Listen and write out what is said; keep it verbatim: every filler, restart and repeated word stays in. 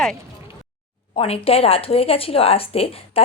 অনেকটাই রাত হয়ে গেছিলো আসতে, তাই।